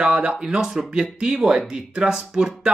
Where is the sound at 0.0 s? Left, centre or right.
Right.